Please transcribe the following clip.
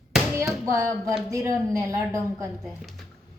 ಕುಣಿಯೋಕೆ ಬರ್ದಿರೋ ನೆಲ ಡೊಂಕಂತೆ.